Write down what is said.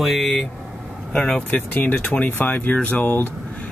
I don't know, 15 to 25 years old.